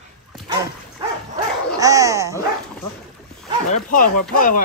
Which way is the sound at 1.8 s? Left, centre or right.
Centre.